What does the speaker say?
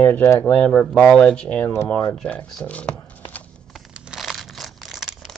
Jack Lambert, Ballage, and Lamar Jackson.